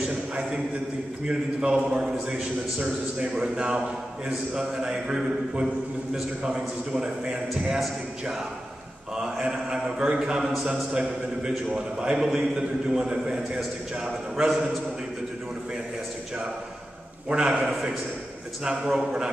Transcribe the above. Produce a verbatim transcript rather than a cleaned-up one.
I think that the community development organization that serves this neighborhood now is, uh, and I agree with, with, with Mister Cummings, is doing a fantastic job. Uh, and I'm a very common sense type of individual, and if I believe that they're doing a fantastic job and the residents believe that they're doing a fantastic job, we're not gonna fix it. If it's not broke, we're not.